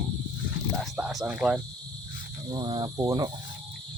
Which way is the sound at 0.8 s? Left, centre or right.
Centre.